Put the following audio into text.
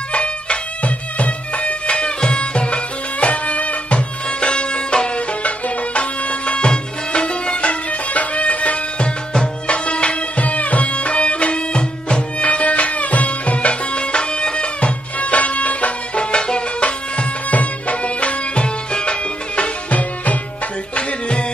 Beklerim.